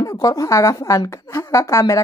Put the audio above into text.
Onakorwo haga fan kana haga kamera.